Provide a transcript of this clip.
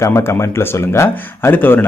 கமெண்ட்ல சொல்லுங்க. அடுத்த ஒரு